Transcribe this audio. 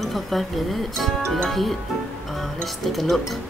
For 5 minutes without heat. Let's take a look.